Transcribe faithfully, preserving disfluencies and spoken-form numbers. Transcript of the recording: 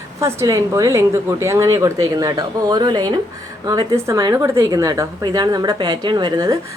First line പോലെ length കൂട്ടി അങ്ങനെ കൊടുത്തേക്കുന്നത് കേട്ടോ. അപ്പോൾ ഓരോ ലൈനും വ്യത്യസ്തമായാണ് കൊടുത്തേക്കുന്നത് കേട്ടോ. അപ്പോൾ ഇതാണ് നമ്മുടെ പാറ്റേൺ വരുന്നത്.